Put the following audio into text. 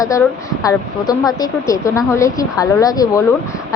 অসাধারণ। আর প্রথম ভাতে একটু তেতো না হলে কি ভালো লাগে বলুন?